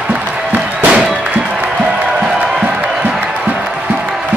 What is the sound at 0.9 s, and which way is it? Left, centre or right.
Music, centre.